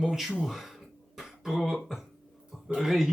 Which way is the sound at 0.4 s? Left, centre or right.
Centre.